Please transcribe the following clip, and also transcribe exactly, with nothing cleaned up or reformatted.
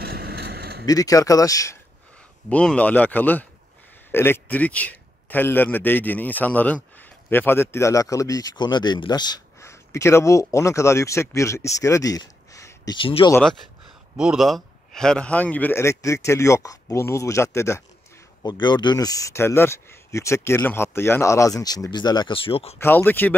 Bir iki arkadaş bununla alakalı elektrik tellerine değdiğini, insanların vefat ettiğiyle alakalı bir iki konuya değindiler. Bir kere bu onun kadar yüksek bir iskele değil. İkinci olarak burada herhangi bir elektrik teli yok bulunduğumuz bu caddede. O gördüğünüz teller yüksek gerilim hattı, yani arazinin içinde, bizle alakası yok. Kaldı ki